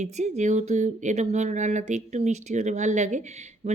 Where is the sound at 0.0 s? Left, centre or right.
Right.